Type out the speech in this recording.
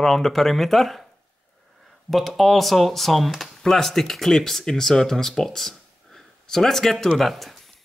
Around the perimeter, but also some plastic clips in certain spots. So let's get to that.